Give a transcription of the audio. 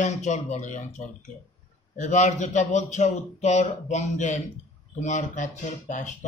অঞ্চল বলে এই অঞ্চলকে। এবার যেটা বলছে, উত্তরবঙ্গে তোমার গাছের পাঁচটা।